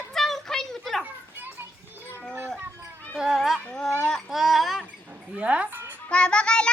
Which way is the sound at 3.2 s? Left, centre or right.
Centre.